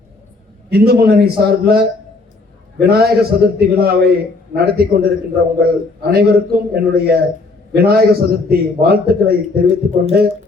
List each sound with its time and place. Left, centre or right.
0.7 s a man's voice: right